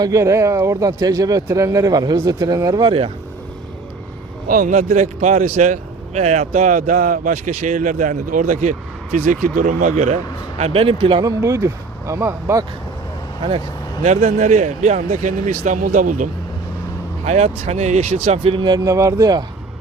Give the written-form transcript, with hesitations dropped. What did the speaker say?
Göre oradan TGV trenleri var, hızlı trenler var ya. Onunla direkt Paris'e veya da daha başka şehirlerde, yani oradaki fiziki duruma göre. Yani benim planım buydu. Ama bak hani nereden nereye, bir anda kendimi İstanbul'da buldum. Hayat hani Yeşilçam filmlerinde vardı ya.